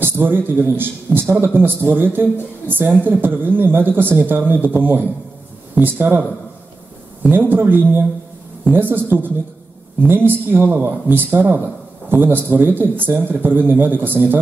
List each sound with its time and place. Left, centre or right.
0.0 s a man's voice: right
7.2 s a man's voice: right